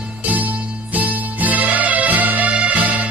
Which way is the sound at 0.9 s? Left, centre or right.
Right.